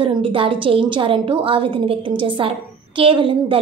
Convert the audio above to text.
నుండి దాడి చేయించారంటూ ఆవేదన వ్యక్తం చేశారు. కేవలం